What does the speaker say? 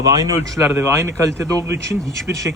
Aynı ölçülerde ve aynı kalitede olduğu için hiçbir şekilde